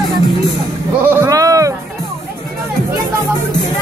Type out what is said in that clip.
No.